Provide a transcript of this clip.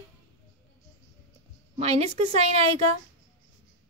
Minus का sign आएगा।